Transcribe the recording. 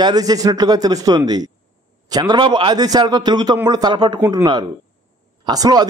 జారీ చేసినట్లుగా తెలుస్తోంది. చంద్రబాబు ఆదేశాలతో తెలుగు తమ్ముళ్లు తలపట్టుకుంటున్నారు. అసలు.